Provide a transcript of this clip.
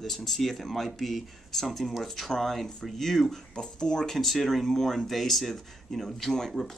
This and see if it might be something worth trying for you before considering more invasive, joint replacement.